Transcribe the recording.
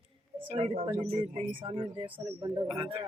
So ಇದಕ್ಕೆ ಬಂದು ಇಲ್ಲಿ ಈ ಸ್ವಾಮಿ ದೇವಸ್ಥಾನಕ್ಕೆ ಬಂದೋದ್ರಿಂದ.